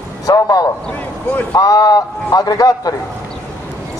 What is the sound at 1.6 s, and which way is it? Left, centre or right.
A man's voice, left.